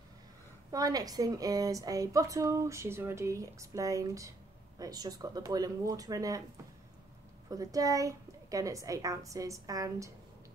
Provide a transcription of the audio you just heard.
My next thing is a bottle. She's already explained. It's just got the boiling water in it for the day. Again, it's 8 ounces and